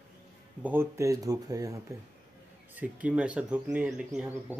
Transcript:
बहुत तेज़ धूप है यहाँ पे। सिक्किम में ऐसा धूप नहीं है, लेकिन यहाँ पे बहुत।